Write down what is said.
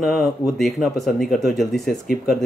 ना वो देखना पसंद नहीं करते और जल्दी से स्किप कर।